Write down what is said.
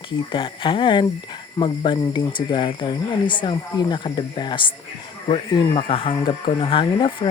Kita and magbanding together. Ngan isang pinaka the best wherein makahanggap kaw ng hangin na fresh.